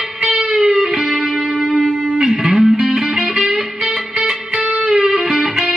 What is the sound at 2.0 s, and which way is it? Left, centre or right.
Music, centre.